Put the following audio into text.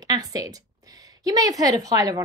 acid. You may have heard of hyaluronic